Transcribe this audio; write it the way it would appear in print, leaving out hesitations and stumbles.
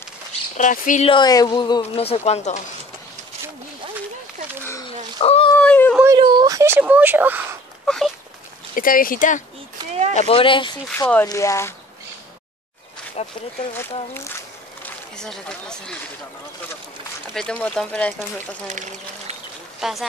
Rafilo de no sé cuánto. Ay, mirá esta qué linda. Ay, me muero. Es hermoso. Ay. ¿Está viejita? Itea la pobre. Ilicifolia. Aprieto el botón. Eso es lo que pasa. Aprieto un botón, pero después me pasa el video. Pasa.